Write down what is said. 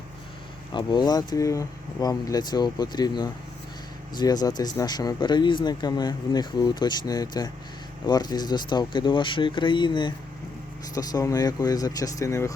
або Латвію, вам для цього потрібно зв'язатись з нашими перевізниками. В них ви уточнюєте вартість доставки до вашої країни, стосовно якої запчастини ви.